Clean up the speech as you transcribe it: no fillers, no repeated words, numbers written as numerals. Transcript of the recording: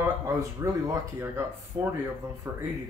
I was really lucky. I got 40 of them for $80.